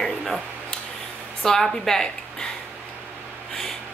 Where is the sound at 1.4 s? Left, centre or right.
Centre.